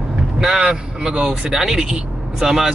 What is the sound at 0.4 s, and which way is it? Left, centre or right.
Speech, centre.